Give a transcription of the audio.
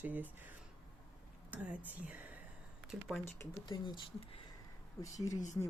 Є ці тюльпанчики ботанічні. Усі різні.